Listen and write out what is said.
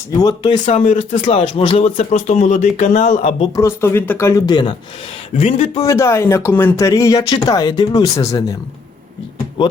І от той самий Ростиславич, можливо, це просто молодий канал, або просто він така людина. Він відповідає на коментарі, я читаю, дивлюся за ним. От.